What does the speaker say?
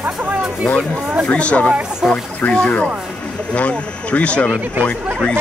137.30. 137.30.